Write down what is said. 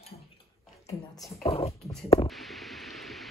Գնացինք ինձ հետ։